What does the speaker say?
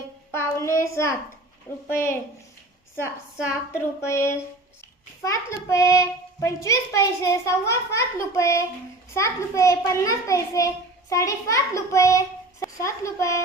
6.75 रुपये, 7 रुपये, 7 रुपये 25 पैसे, 7.25 रुपये, 7 रुपये 50 पैसे, 7.5 रुपये, 7 रुपये.